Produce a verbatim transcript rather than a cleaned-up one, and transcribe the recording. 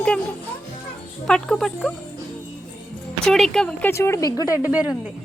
పట్టుకో పట్టుకో. చూడు, ఇక్కడ ఇక్కడ చూడు, big teddy bear ఉంది.